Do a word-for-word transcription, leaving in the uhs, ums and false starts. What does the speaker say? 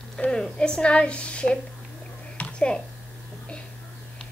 Mm, it's not a ship. It's a